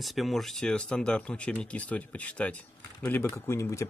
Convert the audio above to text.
Принципе, можете стандартные учебники истории почитать. Ну, либо какую-нибудь.